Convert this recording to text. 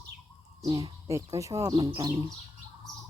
เนี่ย เป็ดก็ชอบเหมือนกัน